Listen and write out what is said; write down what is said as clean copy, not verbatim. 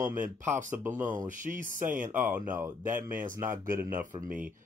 Woman pops a balloon, she's saying, oh no, that man's not good enough for me.